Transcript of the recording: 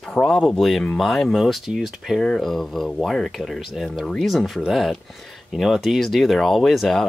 Probably my most used pair of wire cutters, and the reason for that, you know what these do? They're always out.